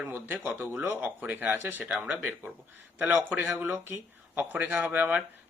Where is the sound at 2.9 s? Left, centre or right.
Right.